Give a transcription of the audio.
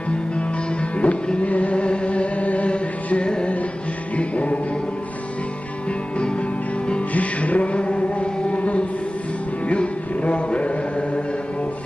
Lub nie chcieć i móc. Dziś Romulus, jutro Remus.